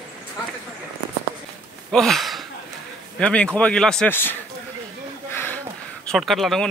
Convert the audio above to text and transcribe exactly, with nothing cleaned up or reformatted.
बेहा मेंख'बाय गैला cess. Shortcut लादोंमोन।